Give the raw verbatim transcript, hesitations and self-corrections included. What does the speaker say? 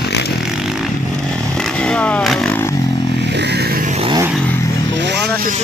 Grabe. Tuwa na si.